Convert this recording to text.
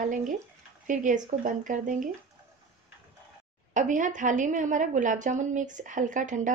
लेंगे, फिर गैस को बंद कर देंगे। अब यहाँ थाली में हमारा गुलाब जामुन मिक्स हल्का ठंडा।